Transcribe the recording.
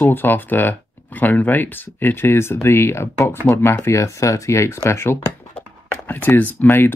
Sought after clone vapes. It is the Boxmod Mafia 38 Special. It is made